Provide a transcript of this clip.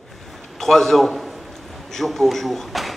3 ans, jour pour jour,